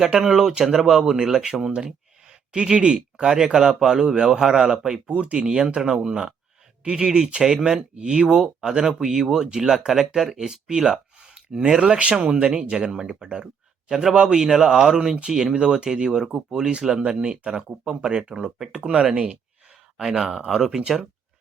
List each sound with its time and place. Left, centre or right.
0.2 s speech: centre
0.9 s speech: centre
5.0 s speech: right